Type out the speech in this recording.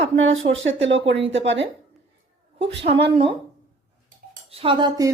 আপনারা সর্ষের তেলও করে নিতে পারেন। খুব সামান্য সাদা তেল।